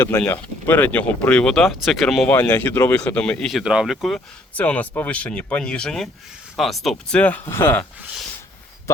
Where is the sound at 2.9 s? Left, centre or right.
Centre.